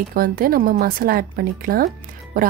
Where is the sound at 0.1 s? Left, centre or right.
Right.